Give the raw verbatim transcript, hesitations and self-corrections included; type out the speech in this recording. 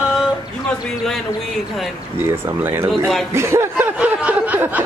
You must be laying a wig, honey. Yes, I'm laying a wig. Like.